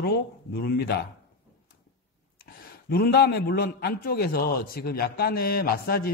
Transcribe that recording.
누릅니다. 누른 다음에 물론 안쪽에서 지금 약간의 마사지.